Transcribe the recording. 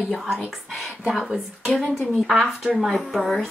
Antibiotics that was given to me after my birth.